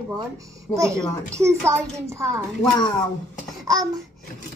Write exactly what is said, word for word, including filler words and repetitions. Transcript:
Want. What would you like? Two thousand pounds. Wow. Um.